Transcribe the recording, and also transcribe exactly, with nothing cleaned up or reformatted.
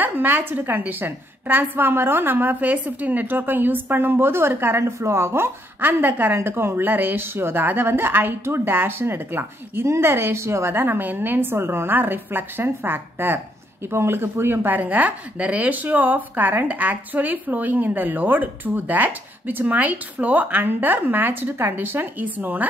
Matched condition. டிரான்ஸ்ஃபார்மரும் நம்ம face shifting நெட்ஒர்க்கும் use பண்ணும்போது ஒரு கரண்ட் ஃப்ளோ ஆகும். அந்த கரண்ட்டுக்கும் உள்ள ரேஷியோ தான். அதை வந்து ஐ டூ டேஷ்னு எடுக்கலாம். இந்த ரேஷியோவை தான் நம்ம என்னன்னு சொல்றோம்னா ரிஃப்ளெக்ஷன் ஃபேக்டர். இப்போ உங்களுக்கு புரியும் பாருங்க. The ratio of current actually flowing in the load to that which might flow under matched condition is known.